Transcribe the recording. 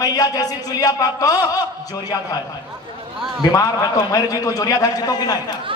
मैया जैसी चुलिया पाकतो जोरिया धार। बीमार भेतो मर जीतो जोरिया धार जीतो कि नहीं?